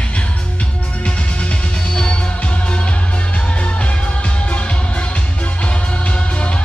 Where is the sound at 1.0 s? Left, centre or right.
Left.